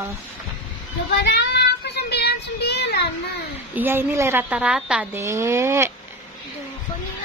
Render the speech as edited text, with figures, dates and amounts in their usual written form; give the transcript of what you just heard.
Ya padahal aku 99, nah. Iya, ini rata-rata, Dek. Duh, kok.